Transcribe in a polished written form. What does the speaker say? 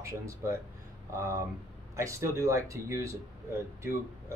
Options, but I still do like to use do.